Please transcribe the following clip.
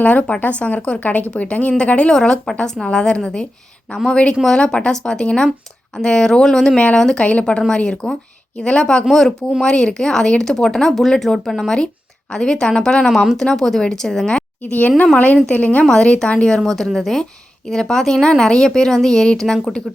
எல்லோரும் பட்டாசு வாங்குறதுக்கு ஒரு கடைக்கு போயிட்டாங்க. இந்த கடையில் ஓரளவுக்கு பட்டாசு நல்லா தான் இருந்தது. நம்ம வெடிக்கும் போதெல்லாம் பட்டாசு பார்த்திங்கன்னா அந்த ரோல் வந்து மேலே வந்து கையில் படுற மாதிரி இருக்கும். இதெல்லாம் பார்க்கும்போது ஒரு பூ மாதிரி இருக்குது. அதை எடுத்து போட்டோன்னா புல்லட் லோட் பண்ண மாதிரி அதுவே தன்னைப்போல நம்ம அமுத்துனா போதும் வெடிச்சிருதுங்க. இது என்ன மலைன்னு தெரியலங்க, மதுரையை தாண்டி வரும்போது இருந்தது. இதில் பார்த்தீங்கன்னா நிறைய பேர் வந்து ஏறிட்டு இருந்தாங்க. குட்டி குட்டி.